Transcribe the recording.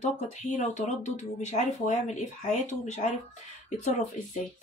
طاقة حيرة وتردد، ومش عارف هو يعمل إيه في حياته، ومش عارف يتصرف إزاي.